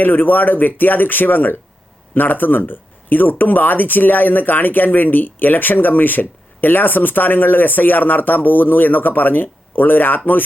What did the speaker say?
ഒരുപാട് വ്യക്തിയാധിക്ഷേപങ്ങൾ നടത്തുന്നുണ്ട്. ഇതൊട്ടും ബാധിച്ചില്ല എന്ന് കാണിക്കാൻ വേണ്ടി ഇലക്ഷൻ കമ്മീഷൻ എല്ലാ സംസ്ഥാനങ്ങളിലും SIR നടത്താൻ പോകുന്നു എന്നൊക്കെ പറഞ്ഞ് ഉള്ളൊരു.